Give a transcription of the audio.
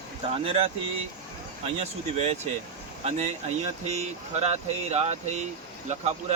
ધાનેરાથી અહીંયા સુધી વહે છે અને અહીંયાથી ખરા થઈ, રાહ થઈ, લખાપુરા.